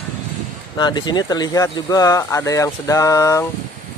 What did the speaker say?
Nah, di sini terlihat juga ada yang sedang